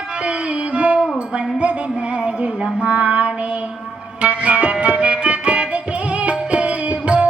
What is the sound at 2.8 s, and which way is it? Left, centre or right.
Child singing, right.